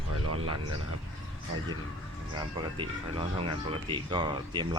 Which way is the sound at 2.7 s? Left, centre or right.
Centre.